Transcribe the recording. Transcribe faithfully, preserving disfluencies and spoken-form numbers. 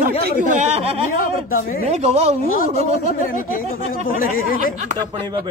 क्यों है? मैं गवाह हूँ। मेरे नहीं के बोले। अपने।